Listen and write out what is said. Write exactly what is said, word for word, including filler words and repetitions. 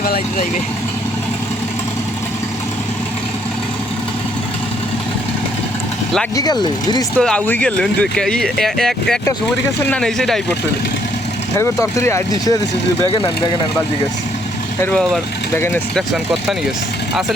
বেলাইতে যাইবে। লাগিয়ে গেল ব্রিজ তো আগুই গেল, একটা সুপারি গেছেন না, এই সাইড I পড়তে এবার তরতরি আর দিছে দিছে যে ব্যাগে নেন ব্যাগে নেন, বাজি গেছে। এরপর আবার ব্যাগে নেস দেখছেন কথা নিয়ে গেছে আসলে।